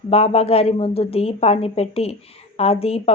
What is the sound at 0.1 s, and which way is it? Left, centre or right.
Speech, left.